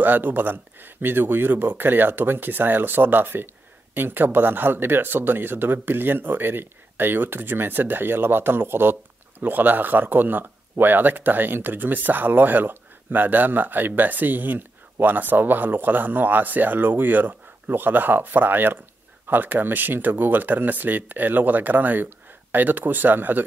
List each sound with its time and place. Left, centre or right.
0.0 s speech: right